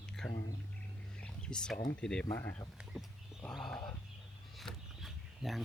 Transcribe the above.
ครั้งที่สองที่ได้มาครับ ย่าง